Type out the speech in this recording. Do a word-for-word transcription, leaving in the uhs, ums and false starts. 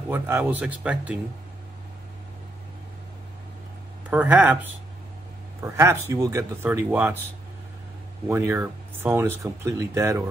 What I was expecting. Perhaps, perhaps you will get the thirty watts when your phone is completely dead or